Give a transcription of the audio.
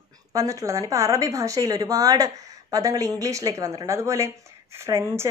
വന്നിട്ടുള്ളതാണ്. ഇപ്പോൾ അറബി ഭാഷയിൽ ഒരുപാട് പദങ്ങൾ ഇംഗ്ലീഷിലേക്ക് വന്നിട്ടുണ്ട്. അതുപോലെ ഫ്രഞ്ച്.